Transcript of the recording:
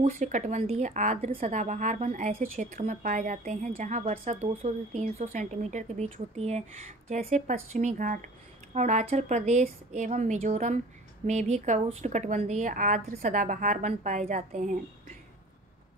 उष्णकटिबंधीय आर्द्र सदाबहार वन ऐसे क्षेत्रों में पाए जाते हैं जहाँ वर्षा 200 से 300 सेंटीमीटर के बीच होती है, जैसे पश्चिमी घाट। अरुणाचल प्रदेश एवं मिजोरम में भी उष्णकटिबंधीय आर्द्र सदाबहार वन पाए जाते हैं।